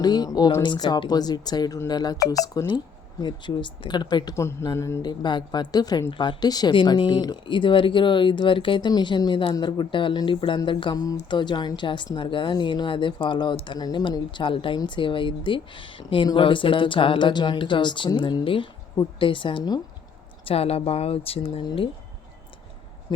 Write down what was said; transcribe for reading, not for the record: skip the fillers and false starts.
Openings opposite side ఉండేలా చూసుకుని మీరు చూస్తే ఇక్కడ పెట్టుకుంటున్నానండి. Back part, front part, shape దీన్ని పట్టీలు. ఇదివరకు అయితే మిషన్ మీద అందరు కుట్టేవాళ్ళండి. ఇప్పుడు అందరు గమ్తో జాయింట్ చేస్తున్నారు కదా, నేను అదే ఫాలో అవుతానండి. మనకి చాలా టైం సేవ్ అయ్యిద్ది. నేను కూడా ఇక్కడ చాలా నీట్గా వచ్చిందండి. కుట్టేశాను, చాలా బాగా వచ్చిందండి.